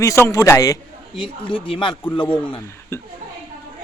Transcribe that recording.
นี่ส่งผู้ใด อีฤดีมาศกุลวงศ์นั่น